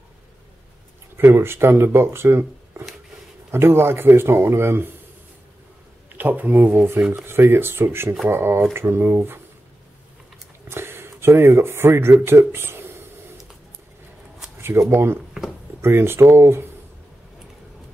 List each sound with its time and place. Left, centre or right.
1.1 s speech: right
6.1 s speech: right
10.7 s speech: right
14.6 s speech: right